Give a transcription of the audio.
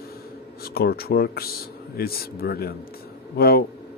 Scorchworks. It's brilliant. Well,